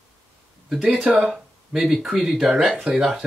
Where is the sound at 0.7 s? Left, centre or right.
Centre.